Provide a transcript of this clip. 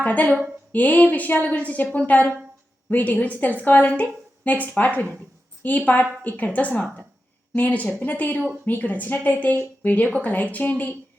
కథలో ఏ ఏ విషయాల గురించి చెప్పుంటారు? వీటి గురించి తెలుసుకోవాలంటే నెక్స్ట్ పార్ట్ వినండి. ఈ పార్ట్ ఇక్కడితో సమాప్తం. నేను చెప్పిన తీరు మీకు నచ్చినట్టయితే వీడియోకి ఒక లైక్ చేయండి.